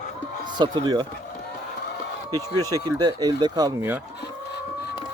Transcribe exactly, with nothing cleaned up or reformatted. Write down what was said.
Satılıyor. Hiçbir şekilde elde kalmıyor.